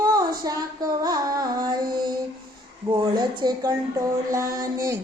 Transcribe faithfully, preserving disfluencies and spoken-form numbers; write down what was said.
શાકવાળી. ગોળ છે કંટોલાને.